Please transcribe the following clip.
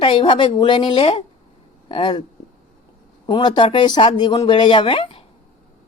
এইভাবে গুলে নিলে কুমড়োর তরকারির স্বাদ দ্বিগুণ বেড়ে যাবে।